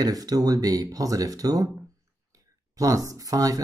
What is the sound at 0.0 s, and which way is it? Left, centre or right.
Speech, right.